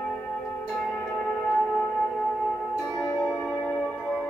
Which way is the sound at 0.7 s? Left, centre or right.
Left.